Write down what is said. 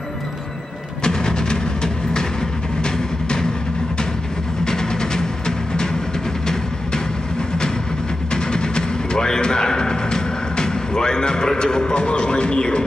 Война. Война противоположна миру.